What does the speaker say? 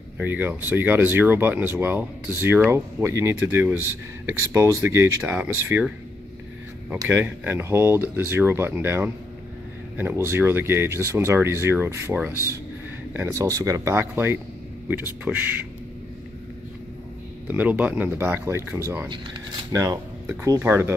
There you go. So you got a zero button as well. To zero, what you need to do is expose the gauge to atmosphere, okay, and hold the zero button down, and it will zero the gauge. This one's already zeroed for us. And it's also got a backlight. We just push the middle button and the backlight comes on. Now, the cool part about